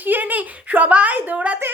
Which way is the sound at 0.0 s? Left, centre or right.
Right.